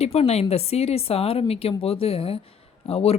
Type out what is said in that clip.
கண்டிப்பாக நான் இந்த சீரீஸ் ஆரம்பிக்கும்போது ஒரு